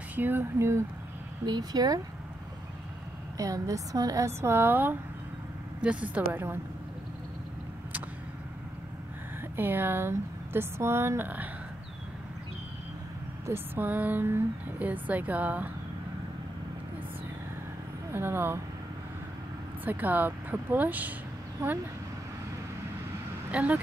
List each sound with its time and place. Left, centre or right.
0.1 s speech: right
1.4 s speech: right
3.3 s speech: right
4.3 s speech: right
9.6 s speech: right
13.5 s speech: right
18.1 s speech: right
19.8 s speech: right
23.5 s speech: centre